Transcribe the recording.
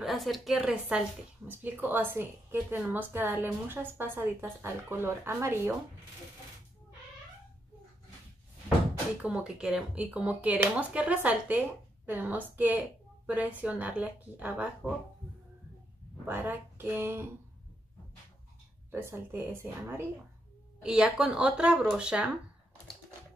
Hacer que resalte, ¿me explico? Así que tenemos que darle muchas pasaditas al color amarillo. Y como queremos que resalte, tenemos que presionarle aquí abajo para que resalte ese amarillo. Y ya con otra brocha.